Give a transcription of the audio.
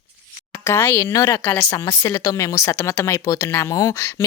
అక్క, ఎన్నో రకాల సమస్యలతో మేము సతమతమైపోతున్నాము.